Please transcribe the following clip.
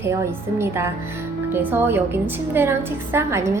되어 있습니다. 그래서 여기는 침대랑 책상 아니면